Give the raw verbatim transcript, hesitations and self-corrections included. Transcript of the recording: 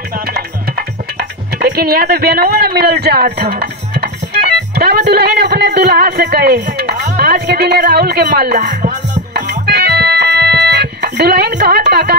लेकिन यहाँ तो बेनवा ना मिलल चाहत हो। तब दुल्हन अपने दुल्हा से कहे, आज के दिन राहुल के माल्ला। दुल्हन कहत बा।